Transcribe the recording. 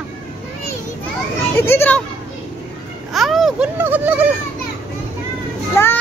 इधर आओ, आओ गुल्लो गुल्लो गुल्लो। ला।